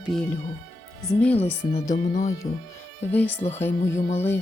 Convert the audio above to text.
Пільгу. Змилуйся надо мною, вислухай мою молитву.